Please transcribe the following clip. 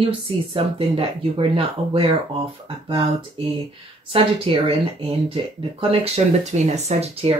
You see something that you were not aware of about a Sagittarian and the connection between a Sagittarian.